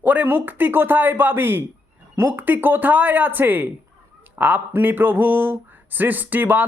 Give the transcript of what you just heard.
ওরে মুক্তি কোথায় পাবি? মুক্তি কোথায় আছে? আপনি প্রভু সৃষ্টি।